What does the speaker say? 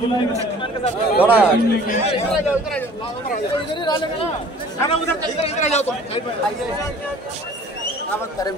थोड़ा।